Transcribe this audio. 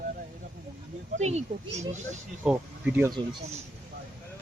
তুই কি করছিস? ও ভিডিও চলছে।